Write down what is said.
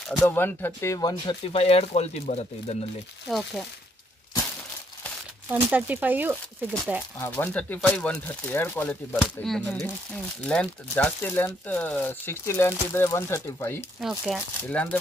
ಅದು 130, 135 ಎರಡು ಕ್ವಾಲಿಟಿ ಬರುತ್ತೆ ಇದನ್ನಲ್ಲಿ. ಓಕೆ, 135 ಸಿಗುತ್ತೆ. 135, 130 ಎರಡು ಕ್ವಾಲಿಟಿ ಬರುತ್ತೆ ಇದರಲ್ಲಿ. ಲೆಂತ್ ಜಾಸ್ತಿ, ಲೆಂತ್ 60 ಲೆಂತ್ ಇದ್ರೆ 135. ಇಲ್ಲಾಂದ್ರೆ.